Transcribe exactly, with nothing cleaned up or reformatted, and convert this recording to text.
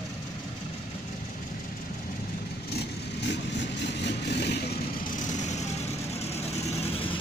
(no speech)